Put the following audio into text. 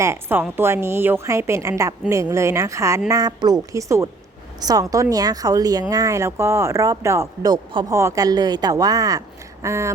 และ2ตัวนี้ยกให้เป็นอันดับ1เลยนะคะน่าปลูกที่สุด2ต้นนี้เขาเลี้ยงง่ายแล้วก็รอบดอกดกพอๆกันเลยแต่ว่า